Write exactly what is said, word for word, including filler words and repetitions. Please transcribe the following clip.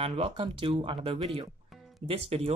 And welcome to another video. This video